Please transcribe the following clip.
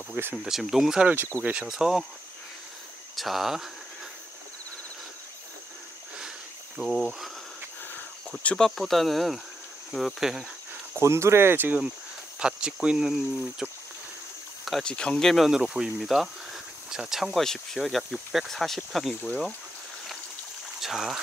보겠습니다. 지금 농사를 짓고 계셔서, 자, 요 고추밭보다는 요 옆에 곤드레 지금 밭 짓고 있는 쪽까지 경계면으로 보입니다. 자, 참고하십시오. 약 640평이고요. 자,